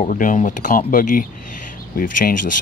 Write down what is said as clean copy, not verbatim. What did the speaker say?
What we're doing with the comp buggy, we've changed the